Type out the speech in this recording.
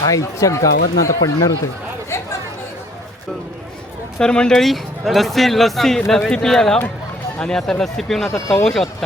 आईच्या गावात ना आता पडणार होतं. तर मंडळी, लस्सी लस्सी लस्सी पियाला आणि आता लस्सी पिऊन आता तव शोधता.